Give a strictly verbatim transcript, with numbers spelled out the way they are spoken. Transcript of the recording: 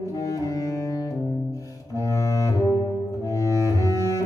(no speech)